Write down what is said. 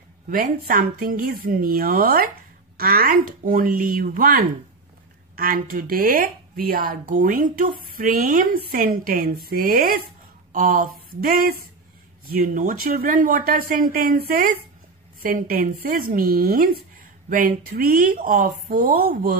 When something is near and only one. And today we are going to frame sentences of this. You know, children, what are sentences? Sentences means when 3 or 4 words.